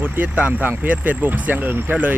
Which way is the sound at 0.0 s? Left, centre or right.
Right.